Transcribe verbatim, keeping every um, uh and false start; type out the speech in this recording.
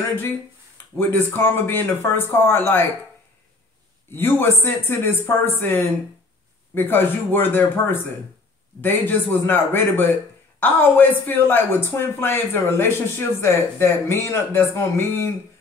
Energy with this karma being the first card, like you were sent to this person because you were their person. They just was not ready. But I always feel like with twin flames and relationships that that mean that's gonna mean.